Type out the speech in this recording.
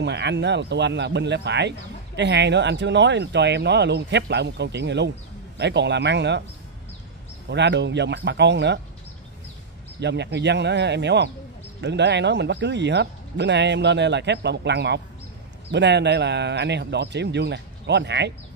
Mà anh á, tụi anh là bên lẽ phải. Cái hai nữa anh sẽ nói cho em nói là luôn, khép lại một câu chuyện này luôn, để còn làm ăn nữa, còn ra đường giờ mặt bà con nữa, giờ mặt người dân nữa, em hiểu không? Đừng để ai nói mình bất cứ gì hết. Bữa nay em lên đây là khép lại một lần một. Bữa nay đây là anh em hợp đội sĩ Bình Dương nè, có anh Hải.